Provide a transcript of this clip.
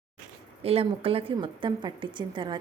ఇలా ముక్కలకి మొత్తం పట్టించిన తర్వాత.